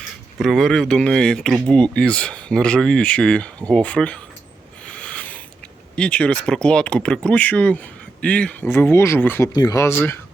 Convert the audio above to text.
Приварив до неї трубу із нержавіючої гофри. І через прокладку прикручую і вивожу вихлопні гази.